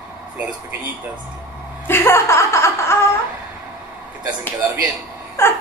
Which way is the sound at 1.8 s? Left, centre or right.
Left.